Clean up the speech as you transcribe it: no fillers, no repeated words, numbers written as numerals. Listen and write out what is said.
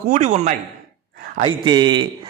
కూడి ఉన్నాయి. అయితే